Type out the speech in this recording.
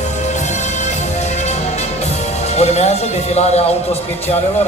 Urmează defilarea autospecialelor.